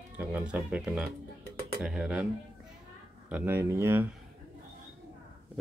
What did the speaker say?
Jangan sampai kena leheran karena ininya.